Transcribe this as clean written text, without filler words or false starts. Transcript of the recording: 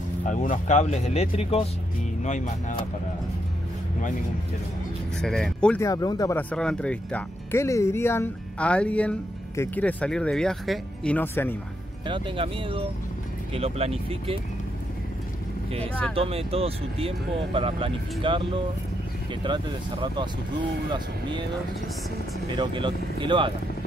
Algunos cables eléctricos y no hay más nada para... No hay ningún misterio más. Excelente. Última pregunta para cerrar la entrevista. ¿Qué le dirían a alguien que quiere salir de viaje y no se anima? Que no tenga miedo, que lo planifique, que se tome todo su tiempo para planificarlo, que trate de cerrar todas sus dudas, sus miedos, pero que lo haga.